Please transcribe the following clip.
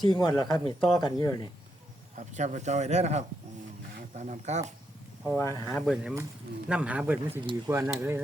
สี่งวดแล้วครับนี่ต่อกันอยู่แล้วนี่ ครับแคปหน้าจอไว้เด้อนะครับ ตามนั้นครับ เพราะว่าหาเบิ่นให้มัน นำหาเบิ่นมันสิดีกว่านะก็เลย